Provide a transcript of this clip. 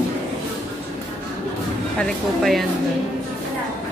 Paliko pa yan dun.